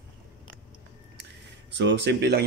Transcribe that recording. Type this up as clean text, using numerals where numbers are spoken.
So, simple lang.